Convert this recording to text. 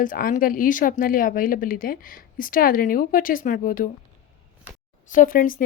ಹಾನಗಲ್ ಈ ಶಾಪ್ನಲ್ಲಿ ಅವೈಲಬಲ್ ಇದೆ. ಇಷ್ಟ ಆದರೆ ನೀವು ಪರ್ಚೇಸ್ ಮಾಡ್ಬೋದು. So friends.